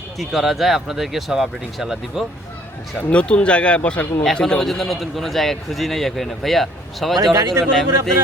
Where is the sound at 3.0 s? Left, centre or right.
Left.